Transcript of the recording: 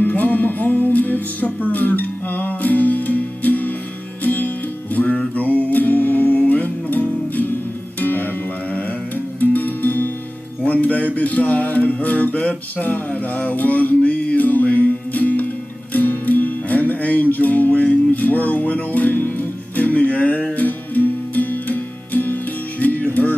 Come home, it's supper time. We're going home at last. One day beside her bedside I was kneeling, and angel wings were winnowing in the air. She'd heard.